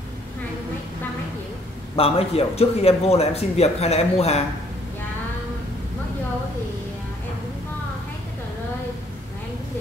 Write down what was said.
Hai mấy ba mấy triệu. Ba mấy triệu. Trước khi em vô là em xin việc hay là em mua hàng? Dạ mới vô thì em cũng có thấy cái tờ rơi rồi em cũng.